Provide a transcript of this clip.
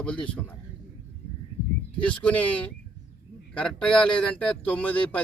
డబ్బులు తీసుకున్నారు. తీసుకుని కరెక్ట్గా లేదంటే 9-10.